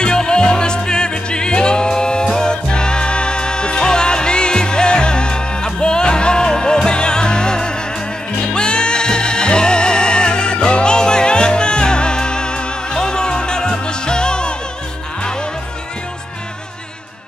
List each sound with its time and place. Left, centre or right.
0.0 s music: left